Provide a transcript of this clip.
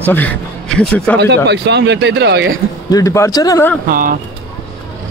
सब पाकिस्तान लगता है इधर आ गया। ये डिपार्चर है ना? हाँ।